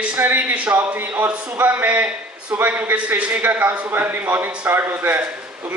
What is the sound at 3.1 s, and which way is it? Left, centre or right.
Speech, right.